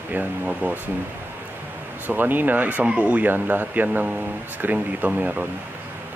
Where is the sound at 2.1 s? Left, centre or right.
Right.